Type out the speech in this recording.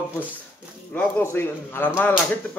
Pues lo hago sin alarmar a la gente.